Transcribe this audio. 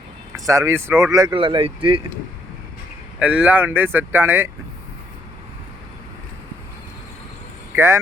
Service റോഡിലേക്കുള്ള light എല്ലാം ഉണ്ട്, സെറ്റാണ്.